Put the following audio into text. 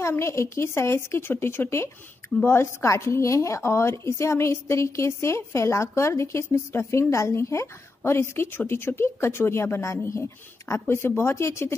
हमने एक ही साइज के छोटे छोटे बॉल्स काट लिए हैं और इसे हमें इस तरीके से फैलाकर देखिए इसमें स्टफिंग डालनी है और इसकी छोटी छोटी कचौरियां बनानी है। आपको इसे बहुत ही अच्छी।